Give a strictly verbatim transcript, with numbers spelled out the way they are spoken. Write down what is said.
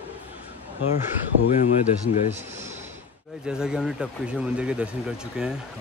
और हो गए हमारे दर्शन गाइस। जैसा कि हमने टपकेश्वर मंदिर के दर्शन कर चुके हैं।